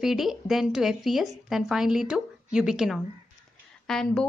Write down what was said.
then to FES, then finally to ubiquinone. And